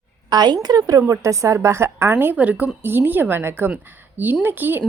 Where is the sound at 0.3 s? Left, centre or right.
Right.